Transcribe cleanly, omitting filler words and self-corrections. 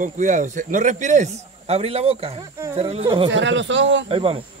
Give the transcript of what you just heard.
Con cuidado, no respires. Abrí la boca. Cierra los ojos. Cierra los ojos. Ahí vamos.